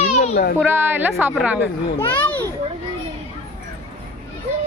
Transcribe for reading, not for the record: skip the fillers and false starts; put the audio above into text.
புறா எல்லாம் சாப்பிட்றாங்க.